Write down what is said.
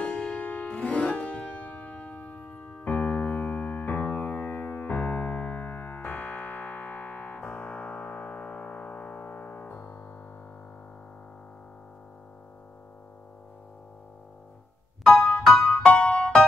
(no speech)